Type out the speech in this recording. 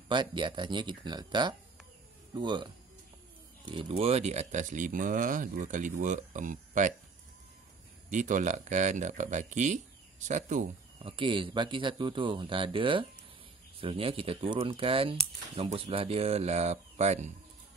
4, di atasnya kita nak letak 2. Okey, 2 di atas 5, 2 kali 2, 4. Ditolakkan dapat baki 1. Okey, baki 1 tu dah ada. Seterusnya kita turunkan nombor sebelah dia 8.